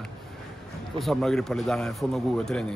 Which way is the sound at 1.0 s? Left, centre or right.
Centre.